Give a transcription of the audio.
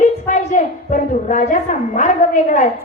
पाहिजे, परंतु राजाचा मार्ग वेगळा आहे.